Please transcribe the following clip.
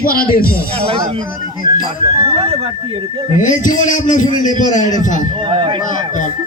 পড়া দিয়েছ। এই জীবনে আপনার শুনে নেই পড়া এটা স্যার।